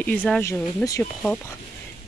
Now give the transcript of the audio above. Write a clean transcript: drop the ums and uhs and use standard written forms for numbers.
Usage Monsieur Propre.